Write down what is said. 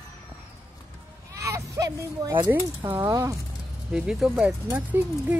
ऐसे भी बोल। अरे हाँ, बेबी तो बैठना सीख गई।